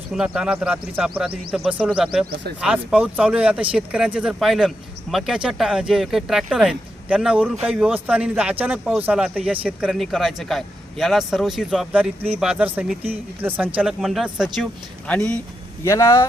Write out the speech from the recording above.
पुन्हा तानात रात्रीचा अपराधी इथं बसवलं जातं. आज पाऊस चालू आहे. आता शेतकऱ्यांचे जर पाहिलं, मक्याच्या जे काही ट्रॅक्टर आहेत त्यांना वरून काही व्यवस्था नाही. जर अचानक पाऊस आला तर या शेतकऱ्यांनी करायचं काय? याला सर्वस्वी जबाबदार इथली बाजार समिती, इथलं संचालक मंडळ, सचिव आणि याला.